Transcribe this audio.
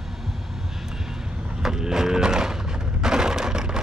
Yeah.